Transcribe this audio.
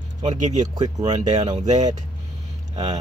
I want to give you a quick rundown on that.